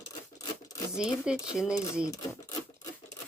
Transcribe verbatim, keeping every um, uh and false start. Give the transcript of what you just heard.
Зійде чи не зійде.